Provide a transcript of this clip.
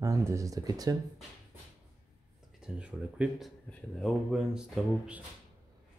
And this is the kitchen. The kitchen is fully equipped. You have the oven, stoves.